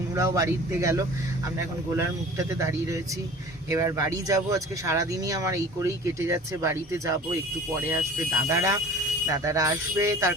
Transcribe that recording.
ওরাও বাড়িতে গেল, আমরা এখন গোলার মুখটাতে দাঁড়িয়ে রয়েছি। এবার বাড়ি যাব। আজকে সারাদিনই আমার এই করেই কেটে যাচ্ছে। বাড়িতে যাব, একটু পরে আসবে দাদারা আসবে, তার।